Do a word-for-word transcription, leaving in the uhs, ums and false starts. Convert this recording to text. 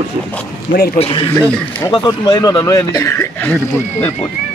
Mune ripoti. Unokwanisa kuti maino ananoya neripoti.